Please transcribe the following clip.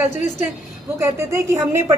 Agriculturist हैं, वो कहते थे कि हमने।